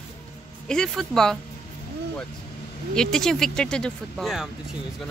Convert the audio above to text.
Is it football? What? You're teaching Victor to do football. Yeah, I'm teaching. He's gonna.